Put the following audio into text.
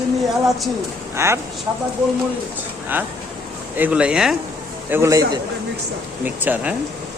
এলাচি আর সাদা গোলমরিচ। আর এগুলাই, হ্যাঁ, এগুলাই মিক্সচার, হ্যাঁ।